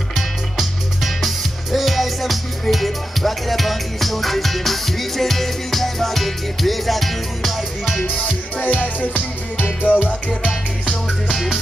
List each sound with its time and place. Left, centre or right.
0.1 s music: centre
8.5 s music: left
11.2 s music: centre